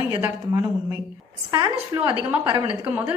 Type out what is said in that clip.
யதார்த்தமான உண்மை. Spanish flu அதிகமாக பரவுனதுக்கு முதல்